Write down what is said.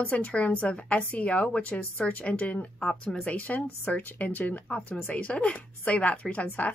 In terms of SEO, which is search engine optimization, say that 3 times fast.